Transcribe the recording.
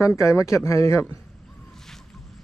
พรานไก่มาเข็ดให้นี่ครับ